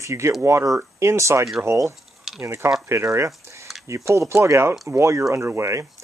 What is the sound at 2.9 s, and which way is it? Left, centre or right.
Speech, right.